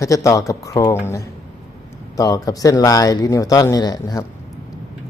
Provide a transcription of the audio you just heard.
เขาจะต่อกับโครงนะ ต่อกับเส้นลายหรือ neutral นี่แหละนะครับ